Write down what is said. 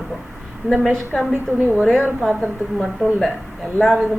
இருக்கும். இந்த மெஷ் கம்பி துணி ஒரே ஒரு பாத்திரத்துக்கு மட்டும் இல்லை, எல்லா விதமான.